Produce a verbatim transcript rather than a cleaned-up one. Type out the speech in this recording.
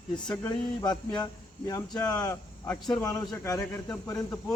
ही सगळी बातम्या मी आमच्या अक्षर मानवच्या कार्यकर्त्यांपर्यंत पोहोच.